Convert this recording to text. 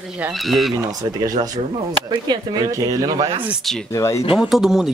Já. E aí, Vinão, você vai ter que ajudar seu irmão, Zé. Por quê? Eu também vou ter que Porque ele não vai resistir. Ele vai... Vamos todo mundo.